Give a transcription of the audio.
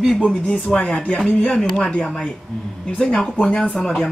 Bi bɔ me din sɛ wayɛ adeɛ a, mewie a mehu adeɛ ama yɛ. Nim sɛ Nyankopɔn nyansa na ɔde ama.